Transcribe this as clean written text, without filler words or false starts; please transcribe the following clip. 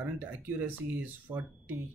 Current accuracy is 40.